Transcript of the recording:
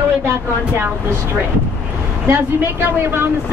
Way back on down the Strand. Now, as we make our way around the